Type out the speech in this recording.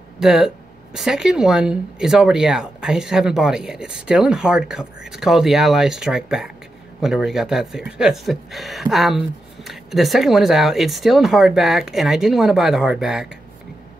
The second one is already out. I just haven't bought it yet. It's still in hardcover. It's called The Allies Strike Back. Wonder where you got that theory. The second one is out. It's still in hardback, and I didn't want to buy the hardback.